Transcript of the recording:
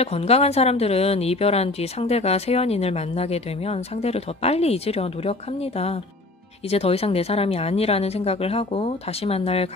건강한 사람들은 이별한 뒤 상대가 새 연인을 만나게 되면 상대를 더 빨리 잊으려 노력합니다. 이제 더 이상 내 사람이 아니라는 생각을 하고 다시 만날